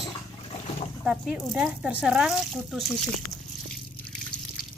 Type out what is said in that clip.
Tapi udah terserang kutu sisik.